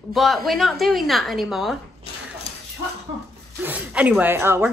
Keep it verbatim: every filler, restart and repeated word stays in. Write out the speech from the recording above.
But we're not doing that anymore. Shut up. Anyway, uh, we're